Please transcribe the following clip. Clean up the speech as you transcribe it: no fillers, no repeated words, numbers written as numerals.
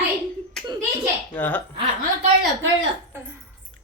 तेच आहे. हा. हा, मला कळलं कळलं.